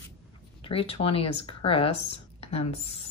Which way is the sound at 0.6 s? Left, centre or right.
Centre.